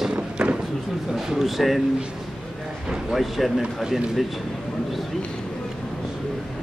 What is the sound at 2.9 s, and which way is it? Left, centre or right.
Speech, centre.